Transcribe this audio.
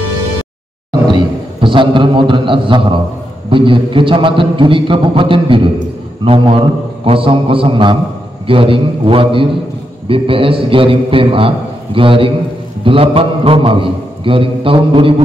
Santri Pesantren Modern Az-Zahra, Benyet, Kecamatan Juli, Kabupaten Bireuen, nomor 006 garing Wadir BPS garing PMA garing 8 Romawi garing tahun 2000.